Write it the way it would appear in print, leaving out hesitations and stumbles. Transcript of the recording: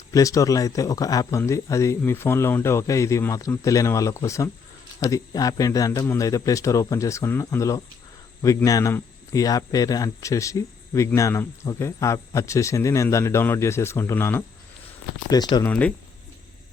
Play స్టోర్లో అయితే ఒక యాప్ ఉంది, అది మీ ఫోన్లో ఉంటే ఓకే, ఇది మాత్రం తెలియని వాళ్ళ కోసం. అది యాప్ ఏంటిదంటే ముందైతే play store open చేసుకున్నాను. అందులో విజ్ఞానం, ఈ యాప్ పేరు వచ్చేసి విజ్ఞానం. ఓకే, యాప్ వచ్చేసింది. నేను దాన్ని డౌన్లోడ్ చేసేసుకుంటున్నాను ప్లే స్టోర్ నుండి.